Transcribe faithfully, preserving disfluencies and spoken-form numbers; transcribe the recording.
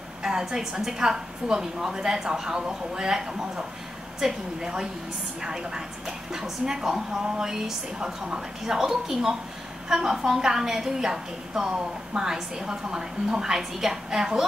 誒，即係想即刻敷個面膜嘅啫，就效果好嘅咧，咁我就即係建議你可以試下呢個牌子嘅。頭先咧講開死海礦物泥，其實我都見過香港坊間咧都有幾多賣死海礦物泥，唔同牌子嘅，誒好多。